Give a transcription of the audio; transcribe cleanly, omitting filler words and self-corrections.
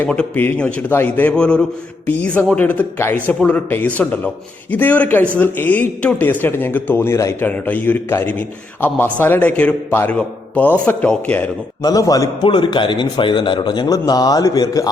അങ്ങോട്ട് പിഴിഞ്ഞ് വെച്ചിട്ട് ഇതേപോലെ ഒരു പീസ് അങ്ങോട്ട് എടുത്ത് കഴിച്ചപ്പോൾ ഒരു ടേസ്റ്റ് ഉണ്ടല്ലോ. ഇതേ ഒരു കഴിച്ചതിൽ ഏറ്റവും ടേസ്റ്റായിട്ട് ഞങ്ങൾക്ക് തോന്നിയ ഒരു ഐറ്റമാണ് കേട്ടോ ഈ ഒരു കരിമീൻ. ആ മസാലയുടെയൊക്കെ ഒരു പരുവം പെർഫെക്റ്റ് ഓക്കെ ആയിരുന്നു. നല്ല വലിപ്പമുള്ള ഒരു കരിമീൻ ഫ്രൈ തന്നെ ആയിരുന്നു കേട്ടോ. ഞങ്ങൾ 4 പേർക്ക്.